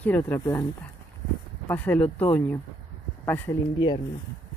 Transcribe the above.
Otra planta. Pasa el otoño, pasa el invierno.